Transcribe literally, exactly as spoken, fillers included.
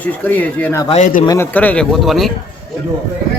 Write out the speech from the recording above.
કોશિશ કરીએ છીએ અને આ ભાઈએ તે મહેનત કરે છે ગોતવાની. જો.